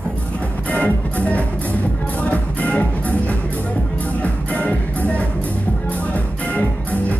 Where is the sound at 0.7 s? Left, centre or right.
Left.